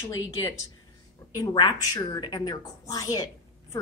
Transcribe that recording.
Get enraptured and they're quiet.